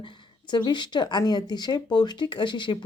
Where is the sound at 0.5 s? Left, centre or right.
Left.